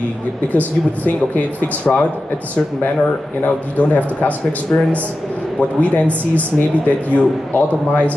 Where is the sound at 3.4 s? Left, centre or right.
Left.